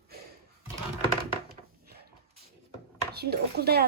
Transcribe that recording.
Şimdi okulda.